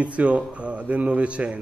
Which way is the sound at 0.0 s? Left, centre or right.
Centre.